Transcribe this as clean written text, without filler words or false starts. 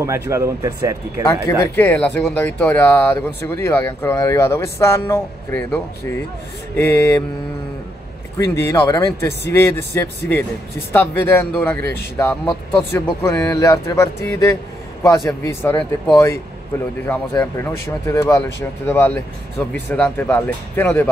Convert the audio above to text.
Come ha giocato contro il Celtic. Anche perché è la seconda vittoria consecutiva che ancora non è arrivata quest'anno, credo, sì. E quindi no, veramente si vede, si sta vedendo una crescita. Tozzi e Bocconi nelle altre partite, qua si è vista veramente. Poi quello che diciamo sempre, non ci mettete palle, non ci mettete palle, si sono viste tante palle, pieno di palle.